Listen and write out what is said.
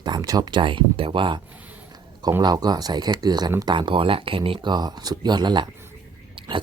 ตามชอบใจ แต่ว่า ของเราก็ใส่แค่เกลือกับน้ำตาลพอละแค่นี้ก็สุดยอดแล้วล่ะ